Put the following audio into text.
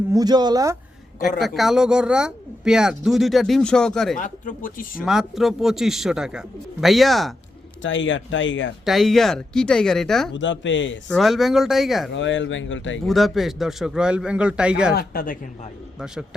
মুজাওয়ালা একটা কালো গররা পেয়ার, দুইটা ডিম সহকারে। মাত্র 2500। মাত্র 2500 টাকা। ভাইয়া। Tiger, tiger. Tiger, কি টাইগার এটা? Budapest. Royal Bengal tiger. Royal Bengal tiger. Budapest দর্শক, রয়্যাল বেঙ্গল টাইগার। কালারটা দেখেন ভাই। দর্শক।